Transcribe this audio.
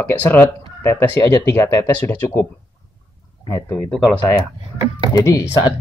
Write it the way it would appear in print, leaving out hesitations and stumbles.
Pakai seret, tetesi aja 3 tetes sudah cukup. Nah, itu kalau saya. Jadi saat